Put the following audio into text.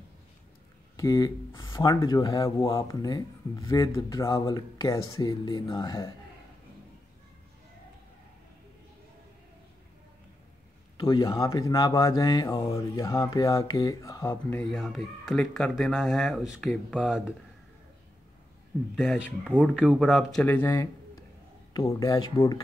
कि फ़ंड जो है वो आपने विदड्रावल कैसे लेना है। तो यहाँ पे जनाब आ जाएं और यहाँ पे आके आपने यहाँ पे क्लिक कर देना है। उसके बाद डैशबोर्ड के ऊपर आप चले जाएं तो डैशबोर्ड।